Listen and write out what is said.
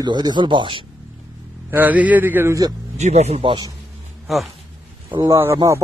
هذه في ال bâche، هذه هي اللي قالوا جيبها في ال bâche. ها والله ما.